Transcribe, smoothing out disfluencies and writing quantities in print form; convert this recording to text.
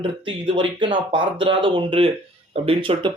இது வரைக்கும் நான் பார்த்திராத ஒன்று அப்படின்னு சொல்லிட்டு.